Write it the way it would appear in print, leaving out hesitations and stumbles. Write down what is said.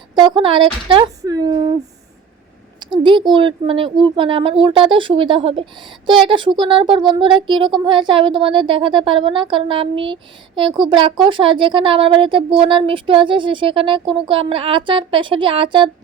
তখন আরেকটা দিক মানে আমার উল্টাতে সুবিধা হবে। তো এটা শুকোনোর পর বন্ধুরা কীরকম হয়েছে আমি তোমাদের দেখাতে পারবো না, কারণ আমি খুব রাক্ষস। আর যেখানে আমার বাড়িতে বোন আর মিষ্টু আছে সেখানে কোনো আমরা আচার, স্পেশালি আচার।